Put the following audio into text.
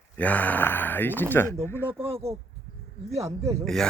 야, 이 진짜. 너무 나빠갖고 이게 안 돼. 저. 야.